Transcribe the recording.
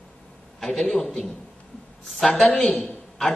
I tell you one thing. Suddenly, at